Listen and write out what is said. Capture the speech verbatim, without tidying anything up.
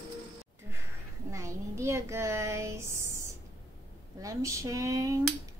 Nah, ini dia guys, lamb shank.